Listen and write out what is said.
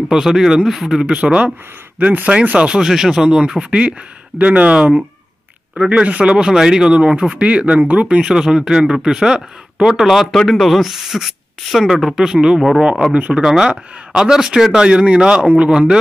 இப்போ சர்டிஃபிகேட் வந்து 50 ருபீஸ் வரும். தென் சயின்ஸ் அசோசியேஷன்ஸ் வந்து 150. தென் ரெகுலேஷன் சிலபஸ் அந்த ஐடிக்கு வந்து 150. தென் குரூப் இன்சூரன்ஸ் வந்து 300 ருபீஸு. டோட்டலாக 13,600 ருபீஸ் வந்து வரும் அப்படின்னு சொல்லியிருக்காங்க. அதர் ஸ்டேட்டாக இருந்தீங்கன்னா உங்களுக்கு வந்து